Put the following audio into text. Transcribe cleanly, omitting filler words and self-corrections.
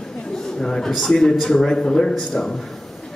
And I proceeded to write the lyrics down.